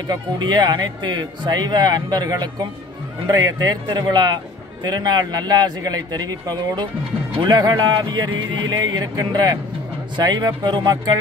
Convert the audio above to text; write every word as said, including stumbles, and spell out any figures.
இருக்கக்கூடிய அனைத்து சைவ அன்பர்களுக்கும் இன்றைய தேர் திருவிழா திருநாள் நல்லாசிகளை தெரிவிப்பதோடு, உலகளாவிய ரீதியிலே இருக்கின்ற சைவ பெருமக்கள்.